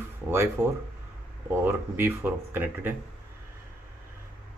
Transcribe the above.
Y4 और B4 connected है।